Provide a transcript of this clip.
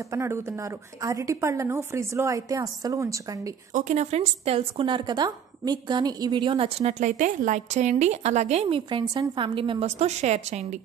చెప్పని అడుగుతున్నారు. అరటి పళ్లను ఫ్రిడ్జ్లో అయితే అస్సలు ఉంచకండి. ఓకేనా ఫ్రెండ్స్, తెలుసుకున్నారు కదా. మీకు కానీ ఈ వీడియో నచ్చినట్లయితే లైక్ చేయండి, అలాగే మీ friends and family మెంబర్స్తో షేర్ చేయండి.